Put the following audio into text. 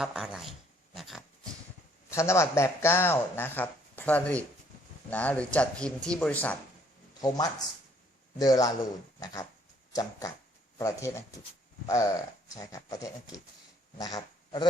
อะไรนะครับ ธนบัตรแบบ 9 นะครับ ผลิตนะหรือจัดพิมพ์ที่บริษัทโทมัส เดลาลูนนะครับจำกัดประเทศอังกฤษ ใช่ครับประเทศอังกฤษนะครับ